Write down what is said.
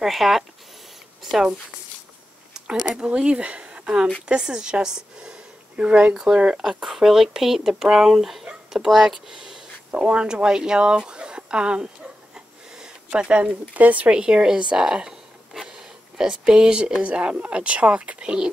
Or hat. So, and I believe this is just regular acrylic paint, the brown, the black, the orange, white, yellow. But then this right here is, this beige is a chalk paint.